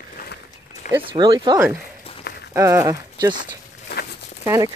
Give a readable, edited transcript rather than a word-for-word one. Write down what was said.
It's really fun. Just kind of